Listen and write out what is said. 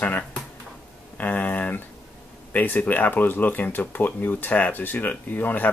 Center, and basically Apple is looking to put new tabs. You see that you only have